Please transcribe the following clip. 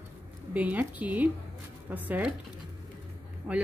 Bem aqui, tá certo? Olha.